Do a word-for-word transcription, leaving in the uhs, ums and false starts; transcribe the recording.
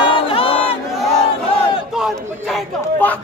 कौन बचाएगा?